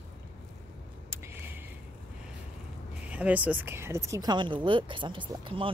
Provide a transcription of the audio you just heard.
I just keep coming to look because I'm just like, come on.